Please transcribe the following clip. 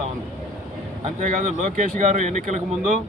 ఉంది. అంతేకాదు, లోకేష్ గారు ఎన్నికలకు ముందు.